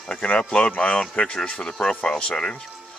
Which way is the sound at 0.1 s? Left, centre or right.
Left.